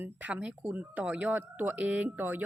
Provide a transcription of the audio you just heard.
ทำให้คุณต่อยอดตัวเองต่อย